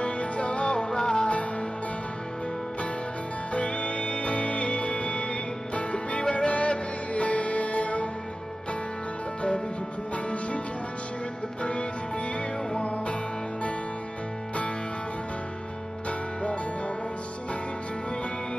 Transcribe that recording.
It's alright. Free to be wherever you please. You can shoot the breeze if you want. But it always seemed to me.